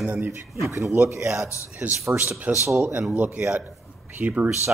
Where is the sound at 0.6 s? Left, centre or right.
Right.